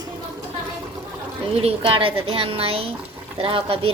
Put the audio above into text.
Video काढायचा ध्यान नाही तर हा का.